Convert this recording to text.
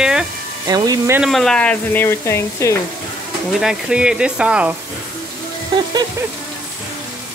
And we minimalizing everything too. We done cleared this off.